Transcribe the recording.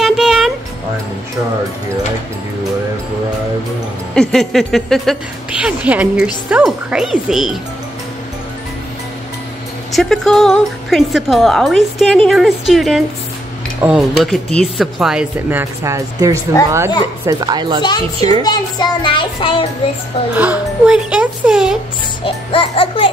Pan? I'm in charge here. I can do whatever I want. Pan Pan, you're so crazy. Typical principal, always standing on the students. Oh, look at these supplies that Max has. There's the mug that says, I love teacher. Since you've been so nice, I have this for you. What is it? Look what